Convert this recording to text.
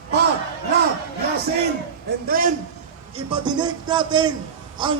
Palayasin! And then, ipadinig natin ang